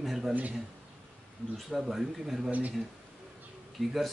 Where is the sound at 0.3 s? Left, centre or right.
Right.